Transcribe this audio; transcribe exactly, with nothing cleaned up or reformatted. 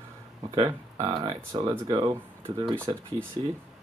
Okay, all right, so let's go to the reset P C.